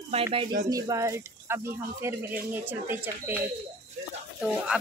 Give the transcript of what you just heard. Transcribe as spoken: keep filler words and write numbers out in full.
Bye bye Disney world, अभी हम फिर मिलेंगे चलते चलते। तो अब।